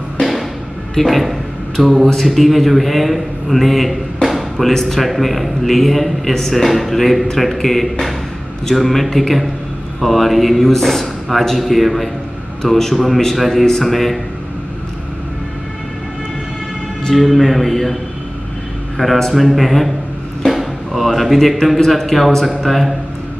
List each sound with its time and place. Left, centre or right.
0.2 s music: centre
0.9 s a man's voice: centre
17.1 s a man's voice: centre
19.0 s a man's voice: centre
19.3 s a man's voice: centre